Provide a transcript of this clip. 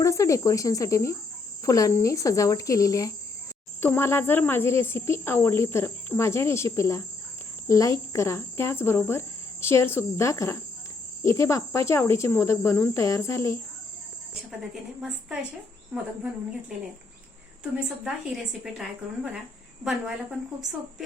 थोडंसं डेकोरेशनसाठी मी फुलांनी सजावट केलेली आहे. तुम्हाला जर माझी रेसिपी आवडली तर माझ्या रेसिपीला लाईक करा, त्याचबरोबर शेअरसुद्धा करा. इथे बाप्पाच्या आवडीचे मोदक बनवून तयार झाले. अशा पद्धतीने मस्त असे मोदक बनवून घेतलेले आहेत. तुम्ही सुद्धा ही रेसिपी ट्राय करून बघा. बनवायला पण खूप सोपी.